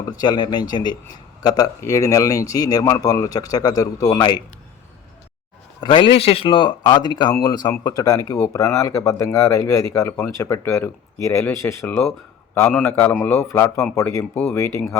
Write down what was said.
అభివృద్ధి చేయాలని నిర్ణయించింది. గత 7 నెలల నుంచి నిర్మాణ పనులు చకచకా జరుగుతూ ఉన్నాయి. రైల్వే స్టేషన్లో ఆధునిక హంగులను సమకూర్చడానికి ఓ ప్రణాళికబద్ధంగా రైల్వే అధికారులు పనులు చేపట్టారు. ఈ రైల్వే స్టేషన్లో రానున్న కాలంలో ప్లాట్ఫామ్ పొడిగింపు, వెయిటింగ్ హాల్.